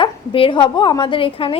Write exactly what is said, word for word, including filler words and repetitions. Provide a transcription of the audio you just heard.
বের হব। আমাদের এখানে।